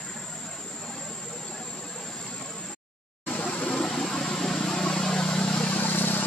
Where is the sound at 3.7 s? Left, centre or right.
Centre.